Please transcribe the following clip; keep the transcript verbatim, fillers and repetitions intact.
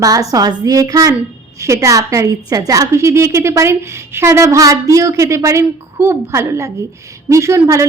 বা সস দিয়ে খান, সেটা আপনার ইচ্ছা, যা খুশি দিয়ে খেতে পারেন, সাদা ভাত দিয়েও খেতে পারেন, খুব ভালো লাগে, ভীষণ ভালো।